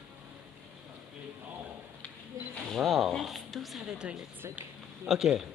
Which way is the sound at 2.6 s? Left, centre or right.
Centre.